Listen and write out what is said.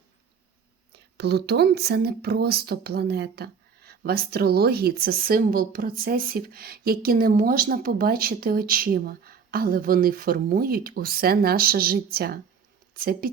Плутон – це не просто планета. В астрології це символ процесів, які не можна побачити очима, але вони формують усе наше життя. Це